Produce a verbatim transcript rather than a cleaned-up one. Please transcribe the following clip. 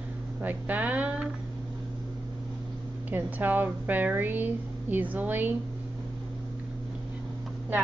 Like that. You can tell very easily.